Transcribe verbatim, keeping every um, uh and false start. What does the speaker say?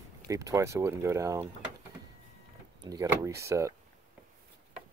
Beep twice, it wouldn't go down. And you gotta reset.